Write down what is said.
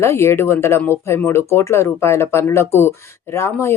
733 కోట్ల రూపాయల పనులకు రామాయ.